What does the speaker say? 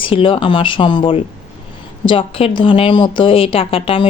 ছিল আমার সম্বল। যক্ষের ধনের মতো এই টাকাটা আমি।